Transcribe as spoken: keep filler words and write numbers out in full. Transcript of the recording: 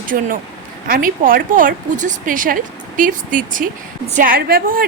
জন্য। আমি পরপর পুজো স্পেশাল টিপস দিচ্ছি, যার ব্যবহার।